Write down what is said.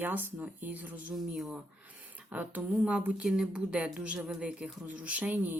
Ясно і зрозуміло. Тому, мабуть, і не буде дуже великих розрушень.